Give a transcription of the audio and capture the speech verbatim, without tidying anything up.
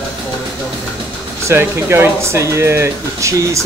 So it can go into your, your cheese.